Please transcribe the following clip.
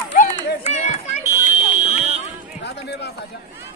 दादा मेरे पास आजा।